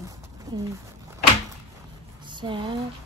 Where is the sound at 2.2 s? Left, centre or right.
Centre.